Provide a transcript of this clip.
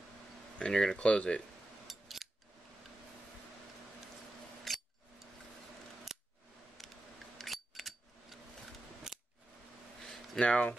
And you're going to close it. Now,